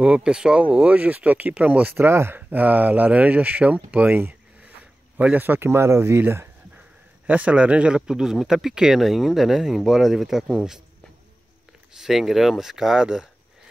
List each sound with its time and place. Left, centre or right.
0.0 s speech: centre
2.0 s speech: right
7.2 s speech: right
11.9 s speech: centre